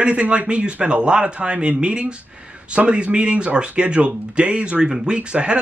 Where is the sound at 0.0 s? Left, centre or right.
Right.